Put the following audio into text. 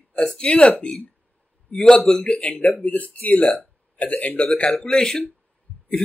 A scalar field, you are going to end up with a scalar at the end of the calculation. If you